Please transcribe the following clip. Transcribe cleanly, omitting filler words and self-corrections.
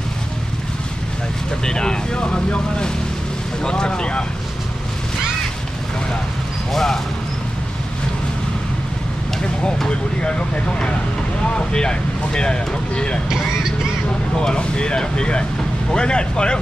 来，接地啦，我接地啊，啦，无啦。你无讲有无你个拢开创啦，拢起来，拢起来，拢起来，好啊，拢起来，拢起来，我讲啥？100了。